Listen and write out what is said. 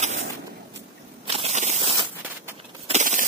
(no speech)